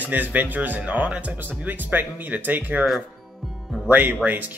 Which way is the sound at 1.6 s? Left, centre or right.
Right.